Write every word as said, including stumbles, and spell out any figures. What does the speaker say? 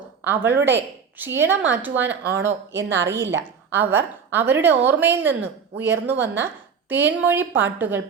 അവളുടെ ക്ഷീണം മാറ്റുവാൻ ആണോ എന്നറിയില്ല, അവർ അവരുടെ ഓർമ്മയിൽ നിന്ന് ഉയർന്നുവന്ന തേൻമൊഴി പാട്ടുകൾ.